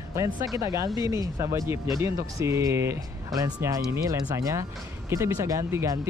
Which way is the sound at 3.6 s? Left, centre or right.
Right.